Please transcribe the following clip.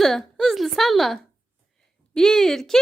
Hızlı salla. 1, 2.